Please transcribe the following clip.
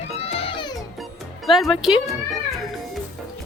Ver bakayım.